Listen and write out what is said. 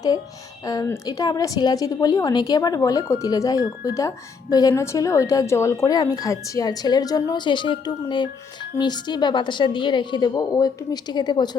এটা আমরা শিলাজিৎ বলি, অনেকে আবার বলে কতিলে, যাই হোক ওইটা ভেজানো ছিল, ওইটা জল করে আমি খাচ্ছি। আর ছেলের জন্য শেষে একটু মানে মিষ্টি বা বাতাসা দিয়ে রেখে দেবো, ও একটু মিষ্টি খেতে পছন্দ।